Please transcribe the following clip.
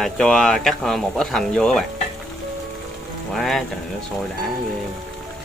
Cho cắt một ít hành vô các bạn. Quá trời nó sôi đã ghê.